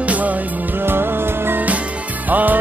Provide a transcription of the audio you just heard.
Wai mura.